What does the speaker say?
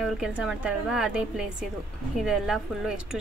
ಅವರು ಕೆಲಸ ಮಾಡ್ತಾರಲ್ವ, ಅದೇ ಪ್ಲೇಸ್ ಇದು. ಇದೆಲ್ಲ ಫುಲ್ಲು ಎಷ್ಟು.